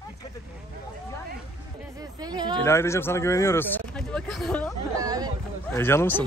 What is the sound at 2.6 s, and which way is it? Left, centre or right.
Speech, centre.